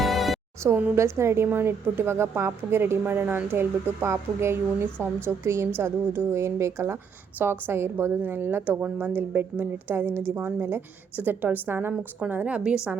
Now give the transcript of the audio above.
So ನೂಡಲ್ಸ್ನ ready ಮಾಡಿ ಇಟ್ಬಿಟ್ಟು ಇವಾಗ ಪಾಪುಗೆ ರೆಡಿ ಮಾಡೋಣ ಅಂತ ಹೇಳ್ಬಿಟ್ಟು ಪಾಪುಗೆ ಯೂನಿಫಾರ್ಮ್ಸು, ಕ್ರೀಮ್ಸ್, ಅದು ಇದು ಏನು ಬೇಕಲ್ಲ, ಸಾಕ್ಸ್ ಆಗಿರ್ಬೋದು, ಅದನ್ನೆಲ್ಲ ತೊಗೊಂಡು ಬಂದು ಇಲ್ಲಿ ಬೆಡ್ ಮೇಲೆ ಇಡ್ತಾ ಇದ್ದೀನಿ ದಿವಾನ್ ಮೇಲೆ. ಸೊ that ಅವಳು ಸ್ನಾನ ಮುಗಿಸ್ಕೊಂಡಾದ್ರೆ ಅಭಿ ಸ್ನಾನ.